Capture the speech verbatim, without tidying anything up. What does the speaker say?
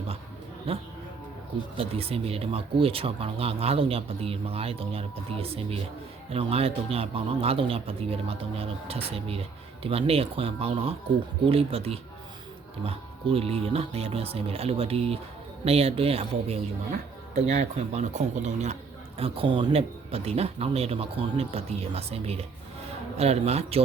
မှာနော်ကိုပတ်တီဆင်းပေးတယ်ဒီမှာကိုးရဲ့ခြောက်ပေါင်းတော့ငါး ငါး သုံးညပတ်တီဒီမှာငါးရဲ့သုံးညပတ်တီဆင်းပေးတယ်အဲ့တော့ငါးရဲ့သုံးညပေါင်းတော့ငါး သုံးညပတ်တီပဲဒီမှာသုံးညတော့ထပ်ဆင်းပေးတယ်ဒီမှာနှစ်ရဲ့ခွန်ပေါင်းတော့ကိုး ကိုးလေးပတ်တီဒီမှာကိုးလေးလေးတွေနော်နှစ်ရက်အတွင်းဆင်းပေးတယ်အဲ့လိုပဲဒီနှစ်ရက်အတွင်းအပေါ်ပဲယူမှာနော်သုံးညရဲ့ခွန်ပေါင်းတော့ခွန်ခွန်သုံးညခွန်နှစ်ပတ်တီနော်နောက်နှစ်ရက်အတွင်းမှာခွန်နှစ်ပတ်တီရမှာဆင်းပေးတယ်အဲ့တော့ဒီမှာကြော်။